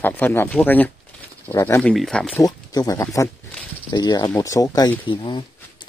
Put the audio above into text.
Phạm phân phạm thuốc anh em. Là mình bị phạm thuốc chứ không phải phạm phân. Thì một số cây thì nó.